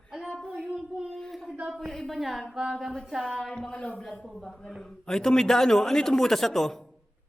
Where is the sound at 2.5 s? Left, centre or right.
Centre.